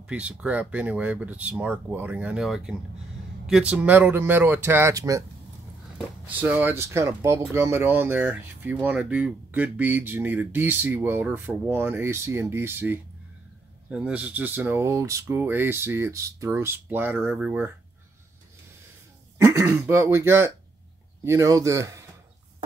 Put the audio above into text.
Piece of crap anyway, but it's some arc welding. I know I can get some metal to metal attachment. So I just kind of bubble gum it on there. If you want to do good beads, you need a DC welder for one, AC and DC. And this is just an old school AC. It's throw splatter everywhere. But we got, you know, the